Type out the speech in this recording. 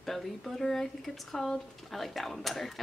Belly Butter, I think it's called. I like that one better.